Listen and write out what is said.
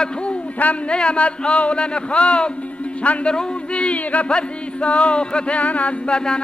ملکوتم نیم از عالم خاک، چند روزی قفسی ساختن از بدن.